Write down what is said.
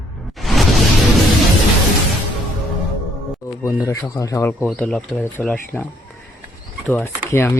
তো বন্ধুরা, সকাল সকাল কবুতর লফটের কাছে চলে আসলাম। তো আজকে আমি